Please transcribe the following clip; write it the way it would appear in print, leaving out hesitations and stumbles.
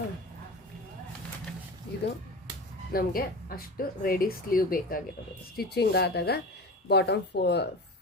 ಇದು ನಮಗೆ ಅಷ್ಟು ರೆಡಿ ಸ್ಲೀವ್ ಬೇಕಾಗಿರೋದು. ಸ್ಟಿಚಿಂಗ್ ಆದಾಗ ಬಾಟಮ್.